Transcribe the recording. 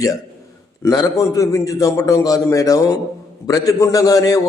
నరకం చూపించి చంపటం కాదు మేడం, బ్రతికుండగానే.